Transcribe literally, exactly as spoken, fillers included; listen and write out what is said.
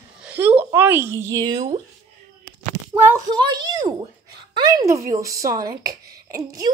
Who are you? Well, who are you? I'm the real Sonic, and you